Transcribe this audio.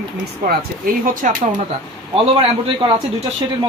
Mix করা আছে। এই হচ্ছে আপনার ওড়নাটা, all over embroidery করা আছে, দুইটা শেডের।